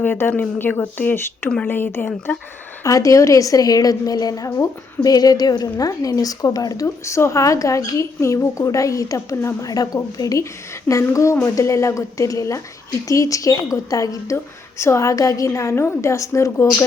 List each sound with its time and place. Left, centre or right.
0.0 s speech: left
2.8 s a woman's voice: left
5.0 s a woman's voice: left
6.8 s a woman's voice: left
9.6 s a woman's voice: left
14.3 s a woman's voice: left